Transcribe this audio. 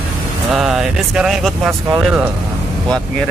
Nah, ini sekarang ikut Mas Kolil buat ngirim.